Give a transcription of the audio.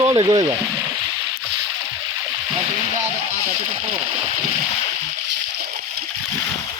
অনেক হয়ে যায়। আধা থেকে।